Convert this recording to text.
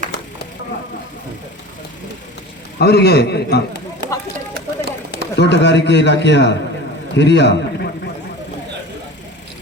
ಅವರಿಗೆ ತೋಟಗಾರಿಕೆ ಇಲಾಖೆಯ ಹಿರಿಯ.